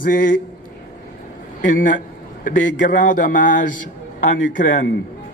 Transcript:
Des grands dommages en Ukraine.